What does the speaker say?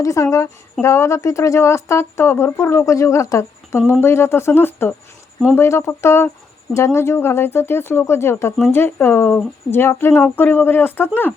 सांगा, गावाला पित्र जेव्हा असतात तेव्हा भरपूर लोक जेवू घालतात, पण मुंबईला तसं नसतं. मुंबईला फक्त ज्यांना जेवू घालायचं तेच लोक जेवतात. म्हणजे जे आपले नोकरी वगैरे असतात ना.